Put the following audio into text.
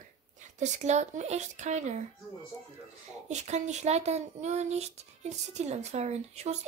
Das glaubt mir echt keiner. Ich kann dich leider nur nicht ins Cityland fahren. Ich muss